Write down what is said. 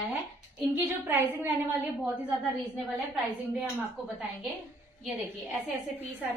है। इनकी जो प्राइसिंग रहने वाली है बहुत ही ज्यादा रीजनेबल है। प्राइसिंग भी हम आपको बताएंगे। ये देखिए ऐसे ऐसे पीस आ रहे।